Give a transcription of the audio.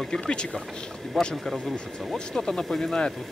Кирпичиков, и башенка разрушится. Вот что-то напоминает вот.